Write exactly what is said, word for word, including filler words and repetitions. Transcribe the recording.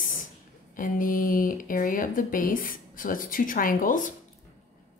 And the area of the base, so that's two triangles.